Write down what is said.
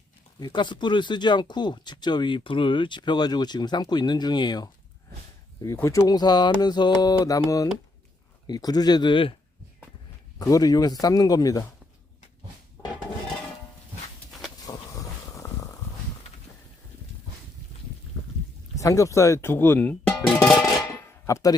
이 가스불을 쓰지 않고 직접 이 불을 지펴가지고 지금 삶고 있는 중이에요. 여기 골조공사 하면서 남은 이 구조재들 그거를 이용해서 삶는 겁니다. 삼겹살 두 근 그리고 앞다리.